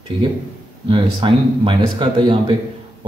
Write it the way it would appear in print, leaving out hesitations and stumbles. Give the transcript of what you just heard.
ठीक है, sign minus का आता है यहाँ पे।